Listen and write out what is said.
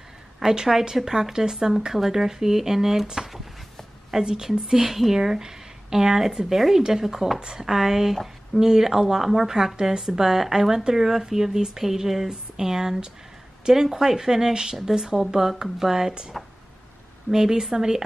I tried to practice some calligraphy in it, as you can see here, and it's very difficult. I need a lot more practice, but I went through a few of these pages and didn't quite finish this whole book, but maybe somebody